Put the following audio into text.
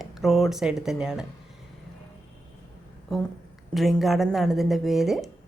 Road സൈഡിൽ തന്നെയാണ്. അപ്പം ഡ്രീം ഗാർഡൻ എന്നാണ് ഇതിന്റെ പേര്.